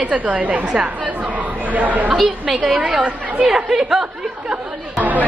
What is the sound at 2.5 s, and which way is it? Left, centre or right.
Speech, centre.